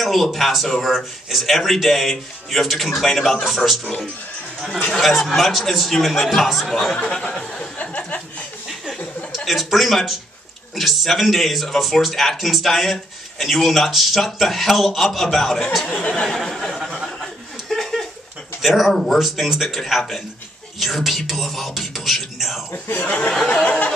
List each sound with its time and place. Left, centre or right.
0.0 s speech: centre
5.0 s speech: centre
7.2 s a sound: centre
7.8 s speech: left
9.3 s speech: centre
16.0 s a sound: centre
16.3 s a sound: centre
18.6 s speech: centre
22.7 s speech: left
23.0 s speech: left